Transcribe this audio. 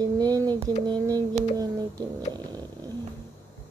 Gini, ini gini, ini gini, ini gini.